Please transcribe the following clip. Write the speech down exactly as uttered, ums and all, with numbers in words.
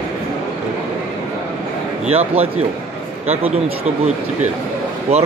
Я оплатил. Как вы думаете, что будет теперь?